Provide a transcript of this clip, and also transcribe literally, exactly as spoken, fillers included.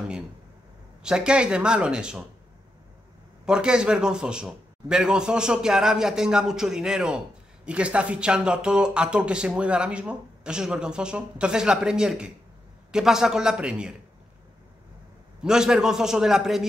También. O sea, ¿qué hay de malo en eso? ¿Por qué es vergonzoso? ¿Vergonzoso que Arabia tenga mucho dinero y que está fichando a todo, a todo el que se mueve ahora mismo? ¿Eso es vergonzoso? Entonces, ¿la Premier qué? ¿Qué pasa con la Premier? ¿No es vergonzoso de la Premier?